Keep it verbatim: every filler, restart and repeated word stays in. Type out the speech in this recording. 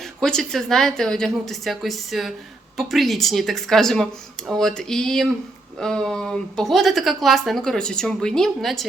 Хочеться, знаєте, одягнутися якось е, поприлічній, так скажемо. От, і е, погода така класна, ну, коротше, чому би і ні, наче.